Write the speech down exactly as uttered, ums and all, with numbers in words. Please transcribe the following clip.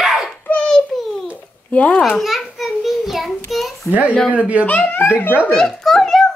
Baby. Yeah. I'm not gonna be youngest. Yeah, you're no. gonna be a big brother.